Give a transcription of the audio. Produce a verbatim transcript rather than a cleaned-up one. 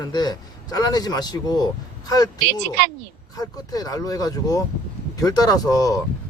되는데 잘라내지 마시고 칼 등으로 레치카님. 칼 끝에 날로 해가지고 결 따라서.